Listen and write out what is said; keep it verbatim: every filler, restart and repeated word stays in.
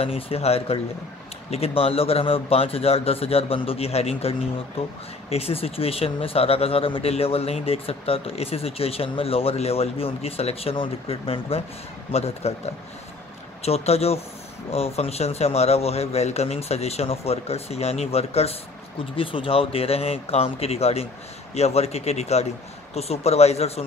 से हायर कर लेगा। लेकिन मान लो अगर हमें पाँच हज़ार दस हज़ार बंदों की हायरिंग करनी हो तो ऐसी सिचुएशन में सारा का सारा मिडिल लेवल नहीं देख सकता, तो ऐसी सिचुएशन में लोअर लेवल भी उनकी सिलेक्शन और रिक्रूटमेंट में मदद करता है। चौथा जो फंक्शन है हमारा वो है welcoming suggestion of workers, यानी वर्कर्स कुछ भी सुझाव दे रहे हैं काम के रिगार्डिंग या वर्क के रिगार्डिंग, तो सुपरवाइजर्स।